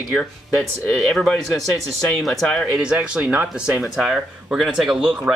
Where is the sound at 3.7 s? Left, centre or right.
Centre.